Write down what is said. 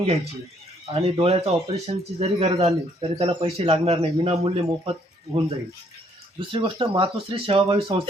घ्यायची आणि डोळ्याचं ऑपरेशनची जरी गरज आली तरी त्याला पैसे लागणार नाही, विनामूल्य मोफत होऊन जाईल. दुसरी गोष्ट, मातोश्री सेवाभावी संस्था.